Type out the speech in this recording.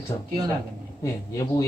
그렇죠. 뛰어나겠네요. 예, 예보.